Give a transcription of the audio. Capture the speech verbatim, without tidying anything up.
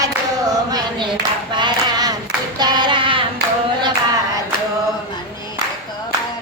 દો, મને બાપા રામ સીતારામ બોલવા દો. મને એક.